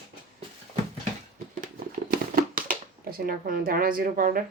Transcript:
પછી નાખવાનું ધાણા જીરું પાવડર.